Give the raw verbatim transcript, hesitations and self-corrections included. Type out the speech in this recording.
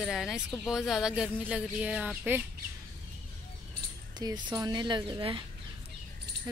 रहा है ना, इसको बहुत ज़्यादा गर्मी लग रही है यहाँ पे, तो ये सोने लग रहा है।